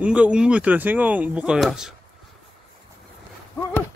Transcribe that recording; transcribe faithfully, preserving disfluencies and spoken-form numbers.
Unga unga o'tirasan, buqa yaxshi.